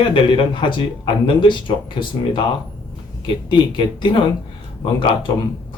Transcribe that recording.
될 일은 하지 않는 것이 좋겠습니다. 개띠는 뭔가 좀